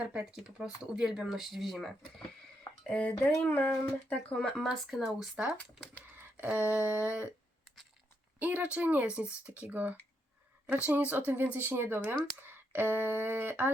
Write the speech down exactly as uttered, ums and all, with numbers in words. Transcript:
Skarpetki po prostu uwielbiam nosić w zimę. E, Dalej mam taką maskę na usta. E, I raczej nie jest nic takiego, raczej nic o tym więcej się nie dowiem. E, ale